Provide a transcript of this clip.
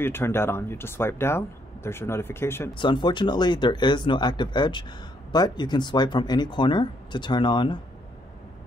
You turn that on, you just swipe down, there's your notification. So unfortunately, there is no ActiveEdge, but you can swipe from any corner to turn on.